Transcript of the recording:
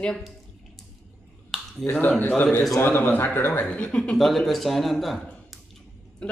यो डल्ले पेस्ट यस्तो भेज मोमो त म 60वटा पनि खाइदिन्छु। डल्ले पेस्ट चाहिएन नि त।